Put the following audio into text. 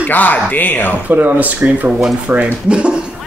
God damn. Put it on a screen for one frame.